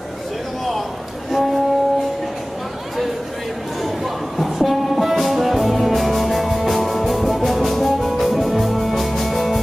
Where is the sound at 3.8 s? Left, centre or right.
Centre.